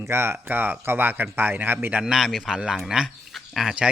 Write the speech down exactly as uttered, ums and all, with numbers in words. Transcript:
ก็ก็ก็ว่ากันไปนะครับ มีดันหน้ามีผานหลังนะอ่าใช้